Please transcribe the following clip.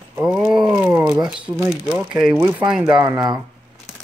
Oh, that's to make, okay, we find out now.